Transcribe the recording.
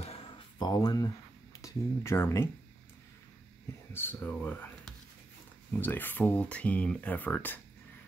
Fallen to Germany. And so it was a full team effort.